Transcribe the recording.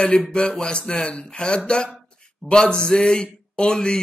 وأسنان حادة. But they only.